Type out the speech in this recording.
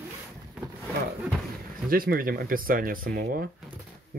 Здесь мы видим описание самого.